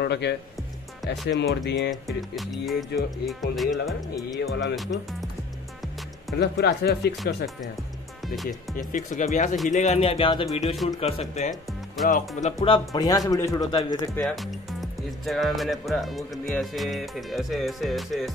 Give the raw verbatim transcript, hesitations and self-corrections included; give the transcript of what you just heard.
के ऐसे मोड़ दिए। फिर इस ये जो एक कौन सा ये लगा ना, ये वाला मैं इसको मतलब पूरा अच्छे से फिक्स कर सकते हैं। देखिए ये फिक्स हो गया, अब यहाँ से हिलेगा नहीं, आप यहाँ से वीडियो शूट कर सकते हैं पूरा, मतलब पूरा बढ़िया से वीडियो शूट होता है, देख सकते हैं आप। इस जगह में मैंने पूरा वो कर दिया ऐसे, फिर ऐसे ऐसे ऐसे ऐसे।